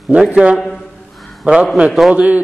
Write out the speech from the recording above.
Нека брат Методий.